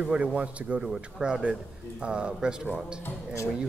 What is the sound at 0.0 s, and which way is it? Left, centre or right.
Speech, centre.